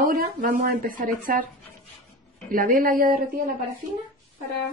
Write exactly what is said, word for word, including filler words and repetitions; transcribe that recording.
Ahora vamos a empezar a echar la vela ya derretida, la parafina, para